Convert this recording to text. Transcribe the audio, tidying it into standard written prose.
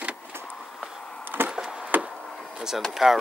Does have the power.